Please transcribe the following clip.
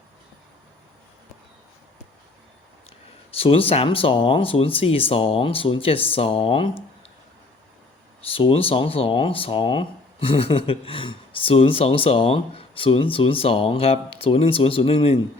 032 042 072 022 2 022 002ครับ 010 011